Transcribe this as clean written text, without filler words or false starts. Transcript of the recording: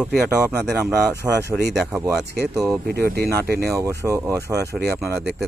প্রক্রিয়াটাও আপনাদের আমরা সরাসরি দেখাবো আজকে। তো ভিডিওটি না টেনে অবশ্য সরাসরি আপনারা দেখতে।